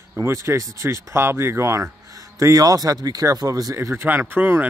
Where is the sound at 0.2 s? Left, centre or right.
Right.